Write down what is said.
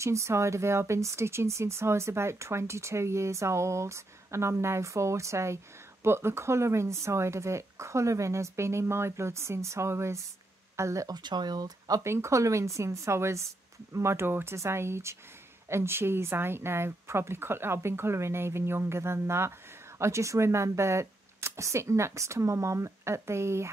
Side of it, I've been stitching since I was about 22 years old and I'm now 40. But the colouring side of it, colouring has been in my blood since I was a little child. I've been colouring since I was my daughter's age, and she's 8 now. Probably I've been colouring even younger than that. I just remember sitting next to my mum at the